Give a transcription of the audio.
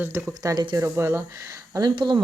Завжди коктейлі ті робила. Але він поламав.